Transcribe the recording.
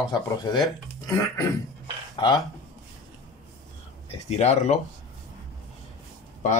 Vamos a proceder a estirarlo.